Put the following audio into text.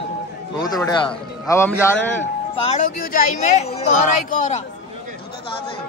बहुत बढ़िया। अब हम जा रहे हैं पहाड़ों की ऊंचाई में कोहरा ही कोहरा।